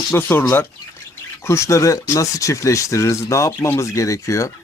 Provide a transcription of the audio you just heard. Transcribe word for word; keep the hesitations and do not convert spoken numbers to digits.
Sorular. Kuşları nasıl çiftleştiririz? Ne yapmamız gerekiyor?